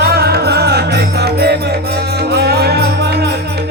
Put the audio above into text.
कैसा प्रेम भाव.